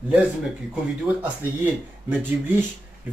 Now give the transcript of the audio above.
لازمك يكون فيديوهات اصليين، ما تجيبليش.